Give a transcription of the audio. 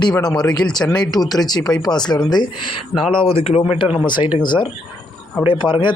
திண்டிவனம் அருகில் சென்னை டு திருச்சி பைபாஸ்லேருந்து 4வது கிலோமீட்டர் நம்ம சைட்டுங்க சார். அப்படியே பாருங்கள்.